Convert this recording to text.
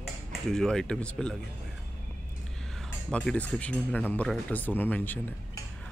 जो जो आइटम इस पर लगे हुए हैं। बाकी डिस्क्रिप्शन में मेरा नंबर और एड्रेस दोनों मेंशन है।